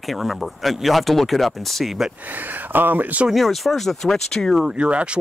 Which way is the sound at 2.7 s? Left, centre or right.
Right.